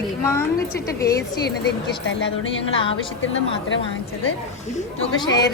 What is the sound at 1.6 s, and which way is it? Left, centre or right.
Speech, left.